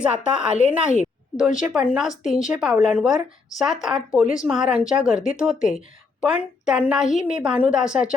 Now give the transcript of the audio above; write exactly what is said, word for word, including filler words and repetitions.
जाता आले नाही. दोनशे पन्नास तीनशे पावलांवर सात आठ पोलीस महारांच्या गर्दीत होते. पण त्यांनाही मी भानुदासाच्या.